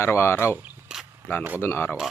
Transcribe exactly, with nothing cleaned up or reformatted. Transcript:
Araw-araw. Plano ko doon araw-araw.